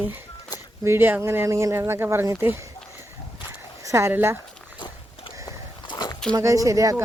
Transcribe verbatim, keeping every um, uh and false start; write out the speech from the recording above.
Video അങ്ങനെയാണ് ഇങ്ങനെയാണെന്നൊക്കെ പറഞ്ഞിട്ട് സാരമില്ല, നമുക്കത് ശരിയാക്കാം.